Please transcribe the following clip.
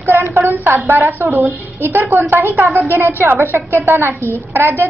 शेतकऱ्यांकडून सातबारा सोडून इतर कोणताही कागद घेण्याची आवश्यकता नाही. राज्यात.